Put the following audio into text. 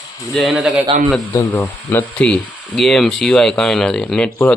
જો એને તો કઈ કામ નથી, ધંધો નથી, ગેમ સિવાય કાંઈ નથી. નેટ પૂરો.